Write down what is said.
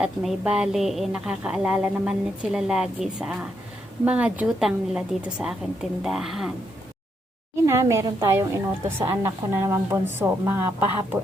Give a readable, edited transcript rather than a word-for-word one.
At may bale, eh, nakakaalala naman sila lagi sa mga jutang nila dito sa aking tindahan. Ina, meron tayong inutos sa anak ko na naman bunso, mga pahapo.